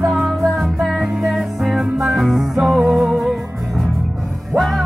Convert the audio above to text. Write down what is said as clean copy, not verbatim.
All the madness in my soul. Well,